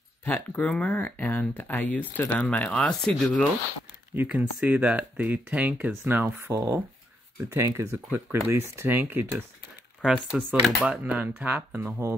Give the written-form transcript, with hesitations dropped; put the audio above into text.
Pet Groomer, and I used it on my Aussiedoodle. You can see that the tank is now full. The tank is a quick release tank. You just press this little button on top and the whole